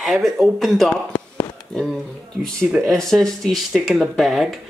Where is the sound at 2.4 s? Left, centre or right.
Centre.